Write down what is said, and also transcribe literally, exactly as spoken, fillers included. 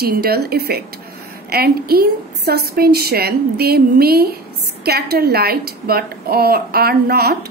Tyndall effect. And in suspension, they may scatter light but or are not.